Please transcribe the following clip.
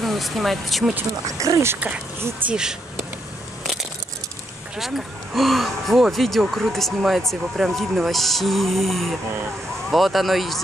Не снимает, почему темно? А крышка, летишь. Крышка. Во, видео круто снимается, его прям видно вообще. Вот оно.